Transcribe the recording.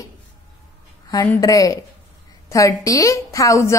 100, 30,000.